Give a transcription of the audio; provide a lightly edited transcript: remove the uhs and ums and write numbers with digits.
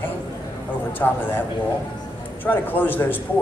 Paint over top of that wall. Try to close those pores.